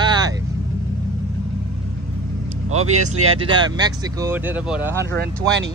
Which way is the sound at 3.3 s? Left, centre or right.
Centre.